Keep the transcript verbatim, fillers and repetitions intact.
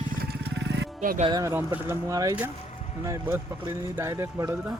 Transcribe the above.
તો ગાઈસ, અમે રામ પટેલ મુવાર આવી ગયા અને બસ પકડીને ડાયરેક્ટ વડોદરા.